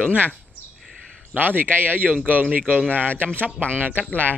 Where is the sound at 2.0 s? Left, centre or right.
Right.